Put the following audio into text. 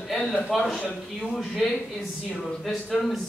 L partial Qj is 0. This term is